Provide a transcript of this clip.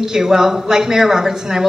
Thank you. Well, like Mayor Robertson, I will